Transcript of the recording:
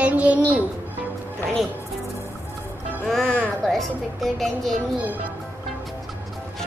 Dan Jenny. Ha ni. Ha, koleksi Peter dan Jenny.